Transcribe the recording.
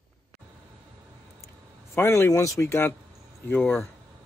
Finally, once we got your